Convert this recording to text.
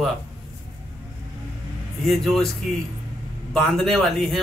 आप ये जो इसकी बांधने वाली हैं।